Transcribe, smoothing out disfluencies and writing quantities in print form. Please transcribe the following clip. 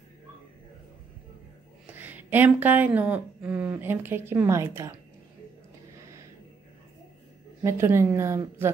Мкай, но мкай ки майда. Метавонед.